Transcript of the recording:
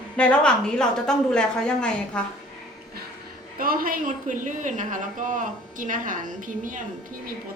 ในระหว่างนี้เราจะต้องดูแลเขายังไงคะ ก็ให้งดพื้นลื่นนะคะ แล้วก็กินอาหารพรีเมียมที่มีโปร